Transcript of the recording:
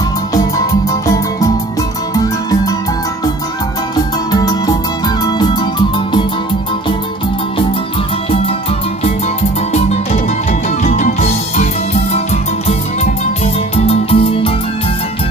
(no speech)